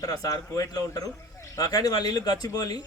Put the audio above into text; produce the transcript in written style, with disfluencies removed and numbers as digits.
Sir కువైట్లో ఉంటారు. కానీ వాళ్ళ ఇల్లు గచ్చిబౌలి.